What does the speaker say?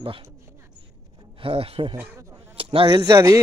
బా. నాకు తెలిసి అది.